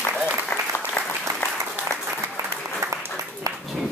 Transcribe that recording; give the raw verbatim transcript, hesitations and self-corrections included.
Thanks.